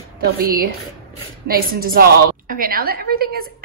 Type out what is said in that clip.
They'll be nice and dissolved. Okay, now that everything is